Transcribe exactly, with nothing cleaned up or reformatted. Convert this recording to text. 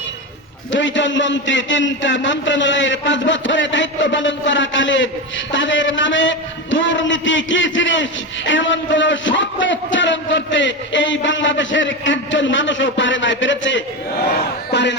দুইজন মন্ত্রী তিনটা মন্ত্রণালয়ের পাঁচ বছরের দায়িত্ব পালন করাকালীন তাদের নামে দুর্নীতি কি জিনিস এমন কোন শব্দ উচ্চারণ করতে এই বাংলাদেশের একজন মানুষও পারে নাই। পেরেছে? পারে।